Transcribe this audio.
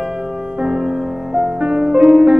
(no speech)